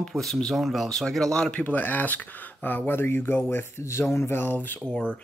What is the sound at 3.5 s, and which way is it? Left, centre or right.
Speech, left.